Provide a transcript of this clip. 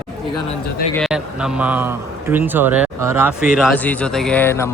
ಈಗ ನನ್ನ ಜೊತೆಗೆ ನಮ್ಮ ಟ್ವಿನ್ಸ್ ಅವರೇ, ರಾಫಿ, ರಾಜಿ ಜೊತೆಗೆ ನಮ್ಮ.